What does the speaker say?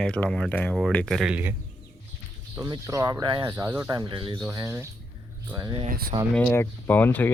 એટલા માટે અહીંયા ઓરડી કરેલી છે. તો મિત્રો, આપણે અહીંયા ઝાઝો ટાઈમ લઈ લીધો છે હવે. તો હવે સામે એક ભવન છે.